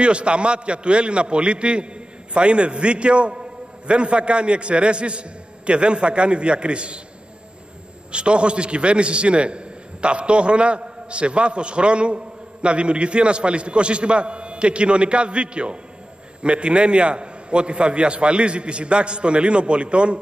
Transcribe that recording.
Στα μάτια του Έλληνα πολίτη θα είναι δίκαιο, δεν θα κάνει εξαιρέσεις και δεν θα κάνει διακρίσεις. Στόχος της κυβέρνησης είναι ταυτόχρονα, σε βάθος χρόνου, να δημιουργηθεί ένα ασφαλιστικό σύστημα και κοινωνικά δίκαιο, με την έννοια ότι θα διασφαλίζει τις συντάξεις των Ελλήνων πολιτών.